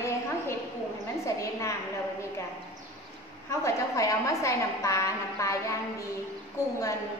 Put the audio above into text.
เฮาเฮ็ดกุ้งให้มันสะเด็ดน้ำแล้วบัดนี้ก็ เฮาก็จะค่อยเอามาใส่น้ำปลา น้ำปลาอย่างดี กุ้งอัน